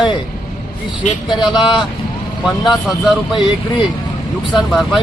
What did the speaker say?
आहे की शेतकऱ्याला 50,000 रुपये एकरी नुकसान भरपाई.